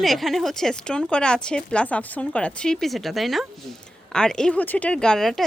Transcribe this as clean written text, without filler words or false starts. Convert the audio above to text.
এখানে হচ্ছে স্টোন করা আছে প্লাস আপসন করা, 3 পিস এটা, তাই না? আর এই হচ্ছে এটার গারাটা।